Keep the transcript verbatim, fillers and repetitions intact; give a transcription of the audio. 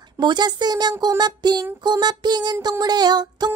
모자 쓰면 고마핑, 고마핑은 동물이에요. 동